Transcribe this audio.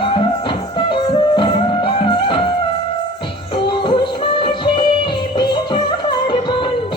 পৌষ মাসে পিঠা পার্বণ।